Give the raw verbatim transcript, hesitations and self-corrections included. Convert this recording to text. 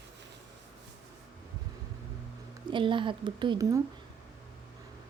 ಎಲ್ಲ ಹಾಕಿಬಿಟ್ಟು ಇದನ್ನು.